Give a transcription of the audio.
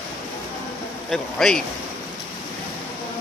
はい。